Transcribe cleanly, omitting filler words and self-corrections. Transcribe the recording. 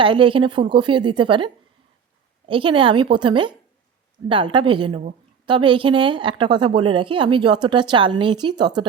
চাইলে এখানে ফুলকপিও দিতে পারেন। এখানে আমি প্রথমে ডালটা ভেজে নেব। তবে এখানে একটা কথা বলে রাখি, আমি যতটা চাল নিয়েছি ততটা।